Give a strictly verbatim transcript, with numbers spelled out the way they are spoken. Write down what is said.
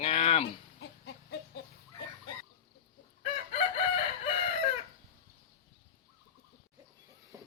งาม